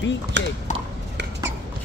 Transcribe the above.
BJ.